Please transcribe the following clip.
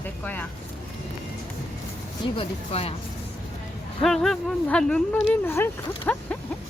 내 거야. 이거 네 거야. 여러분, 나 눈물이 날 것 같아.